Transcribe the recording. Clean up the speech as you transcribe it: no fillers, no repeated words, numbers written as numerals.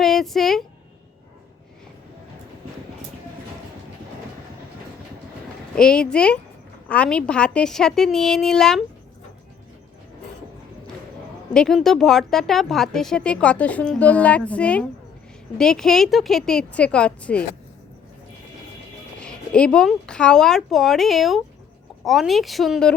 হয়েছে। এই যে আমি ভাতের সাথে নিয়ে নিলাম। দেখুন তো ভর্তাটা ভাতের সাথে কত সুন্দর লাগছে, দেখেই তো খেতে ইচ্ছে করছে। এবং খাওয়ার পরেও অনেক সুন্দর।